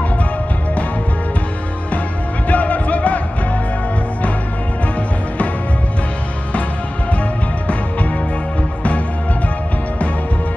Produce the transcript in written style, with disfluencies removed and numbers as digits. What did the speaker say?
สุดยอดครับสวยมาก